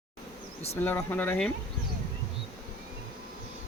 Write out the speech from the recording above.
বিসমিল্লাহির রহমানির রহিম।